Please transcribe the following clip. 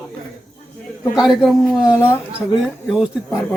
तो कार्यक्रमाला सगळे व्यवस्थित पार.